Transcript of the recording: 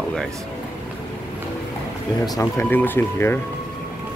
Guys, we have some vending machine here.